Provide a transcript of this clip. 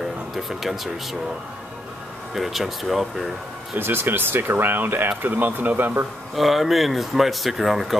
And different cancers, so get a chance to help here. Is this going to stick around after the month of November? I mean, it might stick around a couple.